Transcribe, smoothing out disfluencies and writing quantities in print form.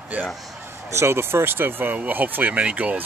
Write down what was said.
Yeah. So the first of hopefully many goals.